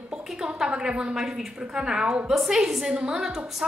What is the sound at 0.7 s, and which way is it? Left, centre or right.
A woman's voice, right.